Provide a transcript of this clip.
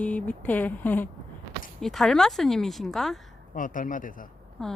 이 밑에 이 달마스님이신가? 달마대사.